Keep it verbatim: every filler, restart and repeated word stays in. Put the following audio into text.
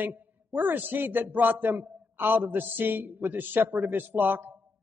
Where is he that brought them out of the sea with the shepherd of his flock?